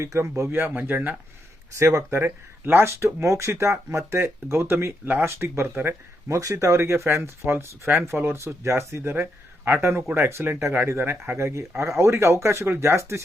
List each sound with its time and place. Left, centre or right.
0.0 s speech: right
0.6 s speech: right
1.8 s speech: right
2.1 s speech: right
5.0 s speech: right
5.3 s speech: right
6.2 s speech: right